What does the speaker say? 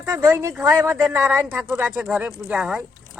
তো দৈনিক হয়, আমাদের নারায়ণ ঠাকুর আছে, ঘরে পূজা হয়।